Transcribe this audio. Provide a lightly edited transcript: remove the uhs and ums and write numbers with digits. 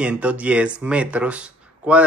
110 metros cuadrados.